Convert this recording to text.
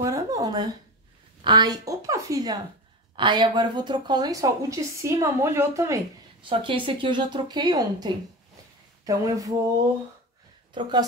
Agora não, né? Aí, opa, filha! Aí agora eu vou trocar o lençol. O de cima molhou também. Só que esse aqui eu já troquei ontem. Então eu vou trocar.